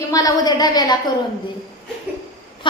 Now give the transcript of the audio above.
मला उद्या डब्याला करून दे.